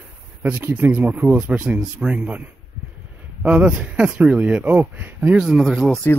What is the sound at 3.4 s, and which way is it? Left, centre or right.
Speech, centre.